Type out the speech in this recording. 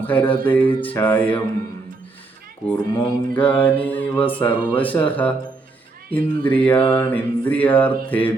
ഹരതേ ഛായം കൂർമ്മോങ്കാനീവ സർവശഃ ഇന്ദ്രിയാണിന്ദ്രിയാർത്ഥേ.